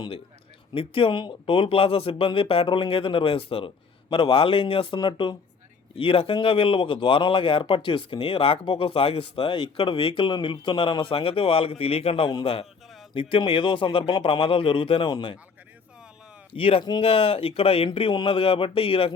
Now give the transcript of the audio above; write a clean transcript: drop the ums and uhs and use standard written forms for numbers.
ఉంది. నిత్యం toll plaza సిబ్బంది పెట్రోలింగ్ అయితే నిర్వహిస్తారు. మరి వాళ్ళు ఏం చేస్తున్నట్టు? ఈ రకంగా వీళ్ళు ఒక ద్వారంలాగా ఏర్పాటు చేసుకుని రాకపోకలు సాగిస్తా ఇక్కడ వెహికల్ను నిలుపుతున్నారన్న సంగతి వాళ్ళకి తెలియకుండా ఉందా? నిత్యం ఏదో సందర్భంలో ప్రమాదాలు జరుగుతూనే ఉన్నాయి. ఈ రకంగా ఇక్కడ ఎంట్రీ ఉన్నది కాబట్టి ఈ రకంగా.